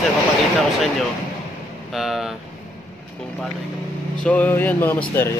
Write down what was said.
Papakita ko sa inyo kung paano. So yan mga master.